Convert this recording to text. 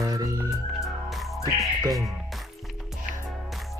Dari Big Bang.